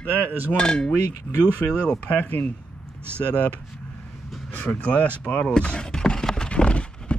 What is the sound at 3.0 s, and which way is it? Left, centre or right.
Speech, right.